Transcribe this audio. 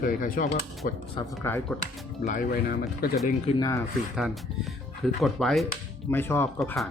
เคยใครชอบก็กด subscribe กดไลค์ไว้นะ มันก็จะเด้งขึ้นหน้าฟีดท่าน คือกดไว้ไม่ชอบก็ผ่าน